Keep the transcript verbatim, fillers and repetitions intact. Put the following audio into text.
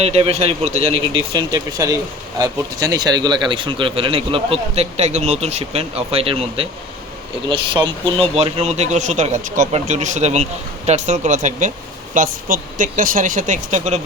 এই টাইপের শাড়ি পরতে চান, একটু ডিফারেন্ট টাইপের শাড়ি পরতে চান, এই শাড়িগুলো কালেকশন করে ফেলেন। এগুলো প্রত্যেকটা একদম নতুন শিপমেন্ট অফ হোয়াইটের মধ্যে। এগুলো সম্পূর্ণ বডিটার মধ্যে এগুলো সুতার কাজ, কপার জরির সুতা এবং টার্সেল করা থাকবে। প্লাস প্রত্যেকটা শাড়ির সাথে এক্সট্রা করে।